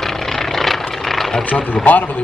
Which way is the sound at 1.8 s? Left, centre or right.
Left.